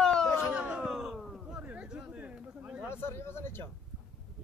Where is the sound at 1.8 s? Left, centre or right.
Centre.